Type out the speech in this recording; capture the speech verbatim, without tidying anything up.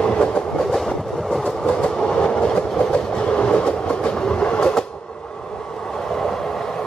(no speech)